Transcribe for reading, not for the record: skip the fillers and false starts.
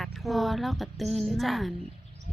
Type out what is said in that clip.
พ่อลาวก็ตื่นมา